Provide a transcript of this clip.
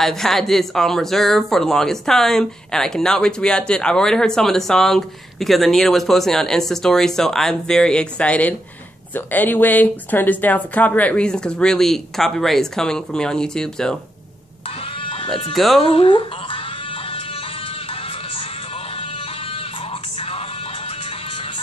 I've had this on reserve for the longest time, and I cannot wait to react to it. I've already heard some of the song because Anitta was posting on Insta story, so I'm very excited. So anyway, let's turn this down for copyright reasons, because really copyright is coming for me on YouTube, so let's go.